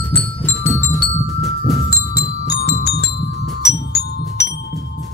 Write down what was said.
(no speech)